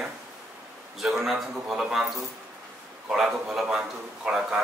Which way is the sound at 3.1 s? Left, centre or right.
Centre.